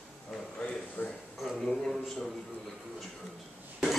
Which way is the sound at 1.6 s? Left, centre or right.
Centre.